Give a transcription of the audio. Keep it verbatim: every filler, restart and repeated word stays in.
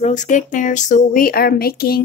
Rose Goeckner. So we are making